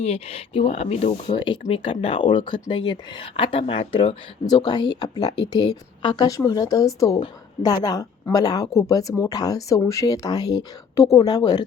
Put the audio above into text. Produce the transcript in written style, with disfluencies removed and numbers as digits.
आहे किंवा आम्ही दोघं एकमेकांना ओळखत नाही आहेत. आता मात्र जो काही आपला इथे आकाश म्हणत असतो, दादा मला खूपच मोठा संशय येत आहे, तू कोणावर?